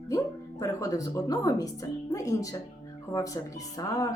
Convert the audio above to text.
Він переходив з одного місця на інше, ховався в лісах.